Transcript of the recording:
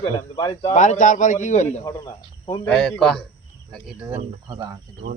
বাড়ি যাওয়ার পরে কি করলো? ঘটনা ফোন দিয়ে কি করলো? খোঁজা।